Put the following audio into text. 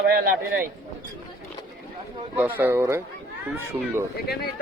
10 টাকা করে, খুব সুন্দর।